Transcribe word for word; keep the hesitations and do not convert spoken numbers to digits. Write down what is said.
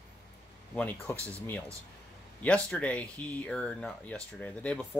when he cooks his meals. Yesterday, he, or not yesterday, the day before,